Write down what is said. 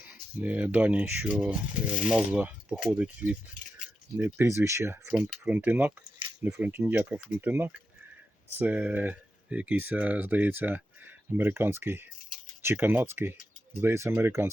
Дані, що назва походить від прізвища Фронтенак, не Фронтіньяк, а Фронтенак. Це якийсь, здається, американський чи канадський, здається, американський.